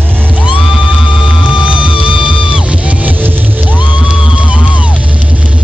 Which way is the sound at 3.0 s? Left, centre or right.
Right.